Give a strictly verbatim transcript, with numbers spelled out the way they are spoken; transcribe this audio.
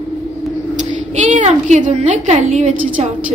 ഇനി നമുക്കിതൊന്ന് കല്ലി വെച്ച് ചവിട്ടി.